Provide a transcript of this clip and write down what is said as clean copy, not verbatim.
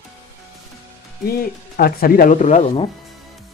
Y a salir al otro lado, ¿no?